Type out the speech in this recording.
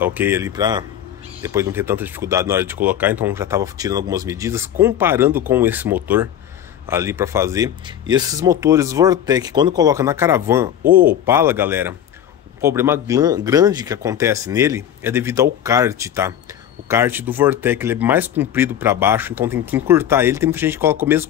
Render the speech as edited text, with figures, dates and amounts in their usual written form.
Ok ali pra depois não ter tanta dificuldade na hora de colocar. Então já tava tirando algumas medidas, comparando com esse motor ali para fazer. E esses motores Vortec, quando coloca na Caravan ou Opala, galera, o problema grande que acontece nele é devido ao kart, tá? O kart do Vortec, ele é mais comprido para baixo, então tem que encurtar ele. Tem muita gente que coloca o mesmo.